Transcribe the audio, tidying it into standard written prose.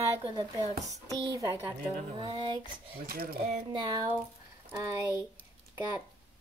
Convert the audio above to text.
I'm gonna build Steve. I got the legs. Where's the other one? And now I got.